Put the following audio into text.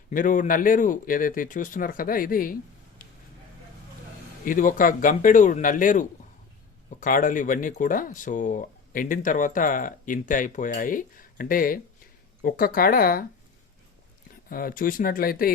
మీరు నల్లేరు ఏదైతే చూస్తున్నారు కదా, ఇది ఒక గంపెడు నల్లేరు కాడలు ఇవన్నీ కూడా. సో ఎండిన తర్వాత ఇంతే అయిపోయాయి. అంటే ఒక్క కాడ చూసినట్లయితే.